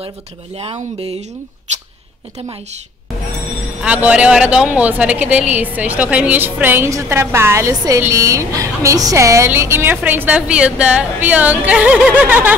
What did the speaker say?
Agora eu vou trabalhar, um beijo e até mais. Agora é hora do almoço, olha que delícia. Estou com as minhas friends do trabalho, Celi, Michele e minha friend da vida, Bianca.